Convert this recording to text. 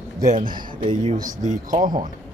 Then they use the car horn.